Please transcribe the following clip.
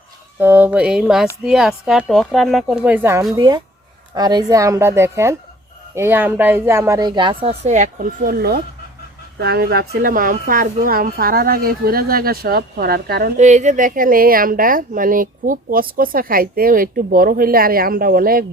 তো এই মাছ দিয়ে আজকে টক রান্না করবো এই যে আম দিয়ে। আর এই যে আমরা দেখেন, এই আমরা এই যে আমার এই গাছ আছে এখন পড়লো। তো আমি ভাবছিলাম আম পারবো, আম পাড়ার আগে পুরো জায়গা সব খরার কারণ। তো এই যে দেখেন এই আমটা মানে খুব কসকসা খাইতে, একটু বড় হইলে আর এই আমটা অনেক।